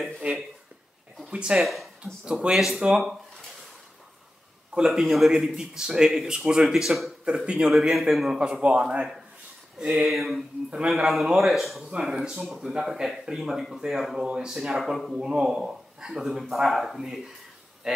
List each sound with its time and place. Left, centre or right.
0.2 s speech: right
1.6 s speech: centre
2.2 s a man's voice: centre
4.7 s a man's voice: centre
6.9 s a man's voice: centre
8.3 s a man's voice: centre
9.8 s a man's voice: centre
15.1 s a man's voice: centre